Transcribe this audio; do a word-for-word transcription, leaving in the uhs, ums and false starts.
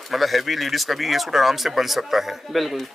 मतलब heavy ladies का भी ये सूट आराम से बन सकता है। बिल्कुल।